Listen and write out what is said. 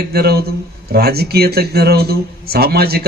ತಜ್ಞರೌದು, ರಾಜಕೀಯ ತಜ್ಞರೌದು, ಸಾಮಾಜಿಕ.